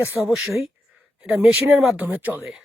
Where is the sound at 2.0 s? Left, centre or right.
Right.